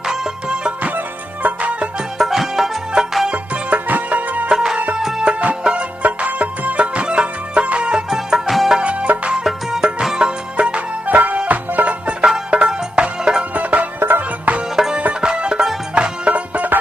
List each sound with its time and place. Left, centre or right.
0.1 s music: centre
2.1 s music: centre
3.3 s music: right
4.5 s music: centre
5.2 s music: right; by 8.8 s centre
8.8 s music: right
9.4 s music: centre
13.5 s music: right
14.0 s music: right
14.9 s music: centre; by 16.8 s right